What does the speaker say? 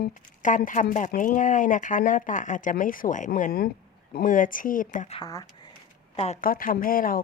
การทำแบบง่ายๆนะคะ หน้าตาอาจจะไม่สวยเหมือนมืออาชีพนะคะ แต่ก็ทำให้เรา